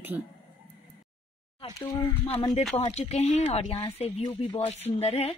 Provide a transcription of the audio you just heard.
थी। खाटू माँ मंदिर पहुंच चुके हैं और यहाँ से व्यू भी बहुत सुंदर है।